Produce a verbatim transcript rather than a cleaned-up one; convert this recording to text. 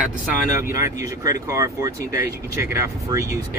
Have to sign up. You don't have to use your credit card. fourteen days. You can check it out for free. Use